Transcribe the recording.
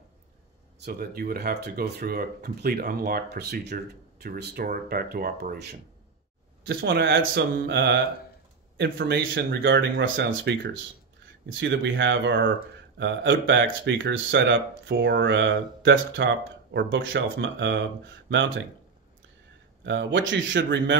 so that you would have to go through a complete unlock procedure to restore it back to operation. Just want to add some information regarding Russound speakers. You can see that we have our Outback speakers set up for desktop or bookshelf mounting. What you should remember